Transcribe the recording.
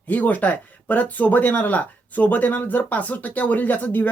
ही गोष्ट आहे. परत सोबत येणाऱ्याला जर 65 टक्क्यावरील ज्याचं दिव्यांग.